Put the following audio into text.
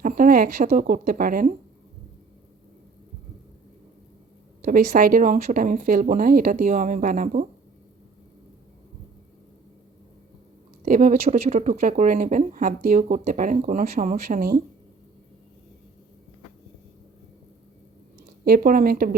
আপনারা একসাথেও করতে পারেন, তবে এই সাইডের অংশটা আমি ফেলবো না, এটা দিয়েও আমি বানাবো। তো এভাবে ছোট ছোট টুকরা করে নেবেন, হাত দিয়েও করতে পারেন, কোনো সমস্যা নেই। এরপর আমি একটা